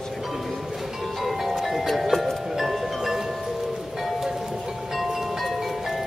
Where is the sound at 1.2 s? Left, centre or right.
Centre.